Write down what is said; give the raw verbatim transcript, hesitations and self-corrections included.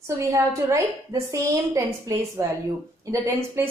So we have to write the same tens place value. In the tens place.